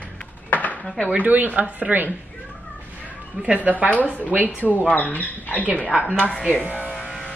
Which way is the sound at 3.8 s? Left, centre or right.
Left.